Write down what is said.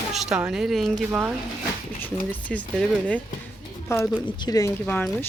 3 tane rengi var. Üçünü de sizlere böyle, pardon, iki rengi varmış.